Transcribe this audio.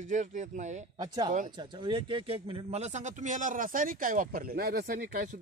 Result येत नाही. अच्छा, एक एक एक मिनिट, मला सांगा, तुम्ही याला रासायनिक काय वापरले? नाही, रासायनिक काय सुद्धा.